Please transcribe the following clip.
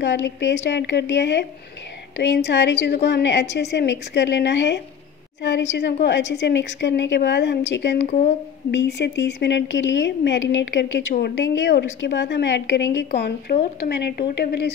Garlic paste add कर दिया है। तो इन सारी चीज़ों को हमने अच्छे से मिक्स कर लेना है। सारी चीज़ों को अच्छे से मिक्स करने के बाद हम चिकन को 20 से 30 मिनट के लिए मैरिनेट करके छोड़ देंगे और उसके बाद हम ऐड करेंगे कॉर्नफ्लोर। तो मैंने 2 टेबल।